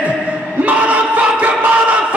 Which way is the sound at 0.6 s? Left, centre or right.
Right.